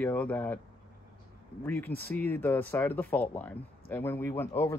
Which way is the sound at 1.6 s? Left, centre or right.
Centre.